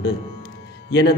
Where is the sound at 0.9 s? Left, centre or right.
Left.